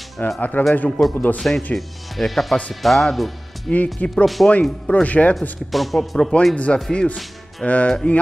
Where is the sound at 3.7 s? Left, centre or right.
Centre.